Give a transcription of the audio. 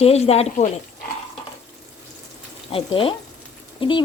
Stage దాటిపోలే. అయితే ఇది.